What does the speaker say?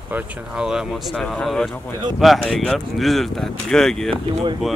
Кхочун хьалха, массарна хьалха. Къахьегар, результат гагир,